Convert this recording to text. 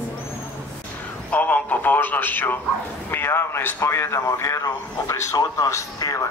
Ovom pobožnošću mi javno ispovijedamo vjeru u prisutnost tijela.